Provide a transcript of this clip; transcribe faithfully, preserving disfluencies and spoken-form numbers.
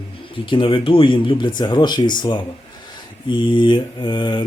які на виду, їм любляться гроші і слава. І е,